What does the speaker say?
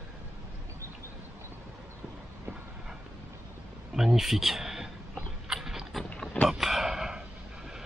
Magnifique. Hop.